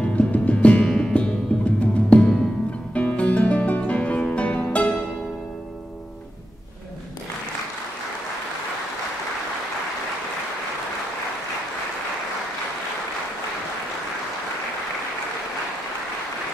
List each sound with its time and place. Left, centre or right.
0.0 s music: centre